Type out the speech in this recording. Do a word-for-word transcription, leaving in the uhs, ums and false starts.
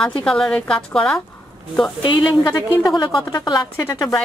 Multi কালারের কাজ করা। তো এই লেহেঙ্গাটা কিনতে হলে কত টাকা লাগছে? এটা একটা।